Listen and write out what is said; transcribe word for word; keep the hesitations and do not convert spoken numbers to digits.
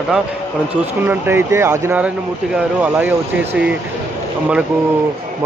మనం చూసుకున్నట్టయితే ఆదినారాయణమూర్తి గారు, అలాగే వచ్చేసి మనకు.